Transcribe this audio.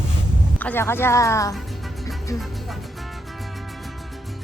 가자 가자.